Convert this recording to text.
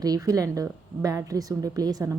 Refill and batteries ఉండే place అన్నమాట.